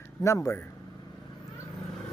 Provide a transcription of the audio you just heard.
Number.